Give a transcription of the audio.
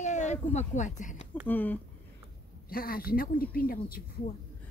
Kumakuwadzana. Hazvina kundipinda muchipfuwa.